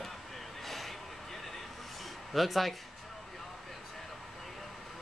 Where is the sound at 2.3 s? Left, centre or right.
Centre.